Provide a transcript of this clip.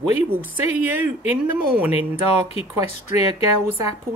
We will see you in the morning, Dark Equestria Girls Apple.